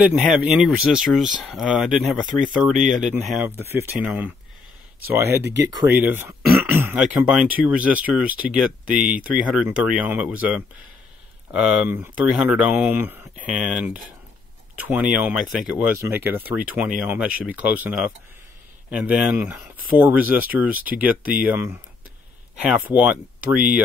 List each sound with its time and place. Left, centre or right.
0.0 s speech: centre
5.4 s speech: right
5.7 s speech: centre